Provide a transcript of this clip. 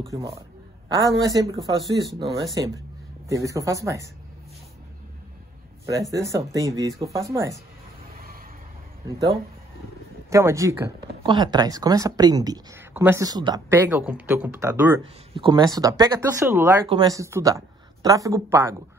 Lucro em uma hora. Ah, não é sempre que eu faço isso? Não, não é sempre. Tem vezes que eu faço mais. Presta atenção, tem vezes que eu faço mais. Então, quer uma dica? Corre atrás, começa a aprender, começa a estudar. Pega o teu computador e começa a estudar. Pega teu celular e começa a estudar. Tráfego pago.